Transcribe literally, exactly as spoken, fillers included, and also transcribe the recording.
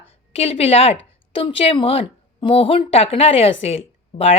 किलबिलाट तुमचे मन मोहून टाकणारे असेल. बाळा.